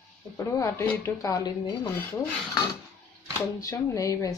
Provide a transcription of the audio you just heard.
ఇప్పుడు అటు ఇటు కాలింది మనకు. కొంచెం నెయ్యి.